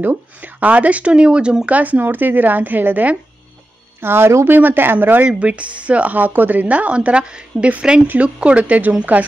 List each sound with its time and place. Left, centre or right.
0.0 s speech: right; by 1.7 s centre
1.7 s speech: right
4.0 s speech: right
4.5 s speech: right